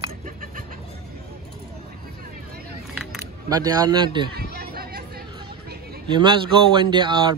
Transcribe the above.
But they are not there. You must go when they are